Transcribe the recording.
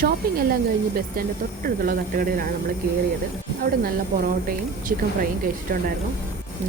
Shopping എല്ലാം കഴിഞ്ഞ് bus stand തൊട്ടടുത്തുള്ള തട്ടുകടയിലാണ് നമ്മൾ കയറിയത്. അവിടെ നല്ല പൊറോട്ടയും ചിക്കൻ ഫ്രൈയും കഴിച്ചിട്ടുണ്ടായിരുന്നു.